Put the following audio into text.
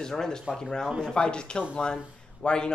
are in this fucking realm, and if I just killed one, why are you